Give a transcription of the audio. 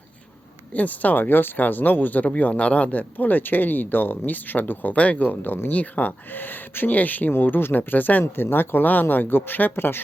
Więc cała wioska znowu zrobiła naradę, polecieli do mistrza duchowego, do mnicha, przynieśli mu różne prezenty, na kolanach go przepraszali.